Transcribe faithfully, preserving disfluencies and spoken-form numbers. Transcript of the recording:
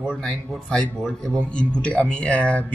Volt, nine volt, five volt এবং ইনপুটে আমি।